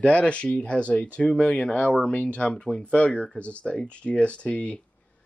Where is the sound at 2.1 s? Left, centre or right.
Left.